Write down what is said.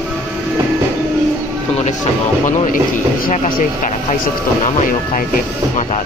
この列車もこの駅、西明石駅から快速と名前を変えて、また。